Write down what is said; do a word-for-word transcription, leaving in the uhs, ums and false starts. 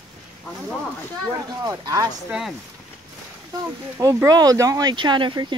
I'm not, I swear to God. Ask them. Well, bro, don't like try to freaking.